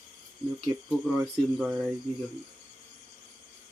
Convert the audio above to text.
เดี๋ยวเก็บพวกรอยซึมรอยอะไรนี่ก่อน